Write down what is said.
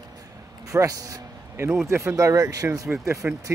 Pressed in all different directions with different